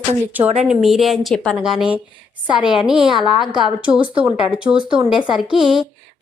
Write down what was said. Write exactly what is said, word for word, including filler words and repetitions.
చూడండి మీరే అని చెప్పనగానే సరే అని అలా చూస్తూ ఉంటాడు. చూస్తూ ఉండేసరికి.